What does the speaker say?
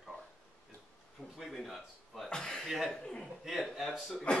Car. It's completely nuts, but he had absolutely.